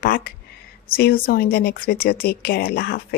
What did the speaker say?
Pack. See you soon in the next video. Take care. Allah Hafiz.